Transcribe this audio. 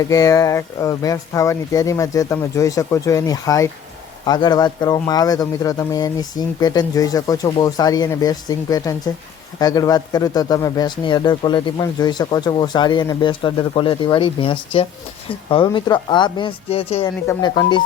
કે ભેંસ થવાની તૈયારીમાં છે. તમે જોઈ શકો છો એની હાઇટ. આગળ વાત કરવામાં આવે તો મિત્રો, તમે એની સિંગ પેટર્ન જોઈ શકો છો, બહુ સારી અને બેસ્ટ સિંગ પેટર્ન છે. આગળ વાત કરું તો તમે ભેંસની અડર ક્વોલિટી પણ જોઈ શકો છો, બહુ સારી અને બેસ્ટ અડર ક્વોલિટીવાળી ભેંસ છે. હવે મિત્રો, આ ભેંસ જે છે એની તમને કન્ડિશન.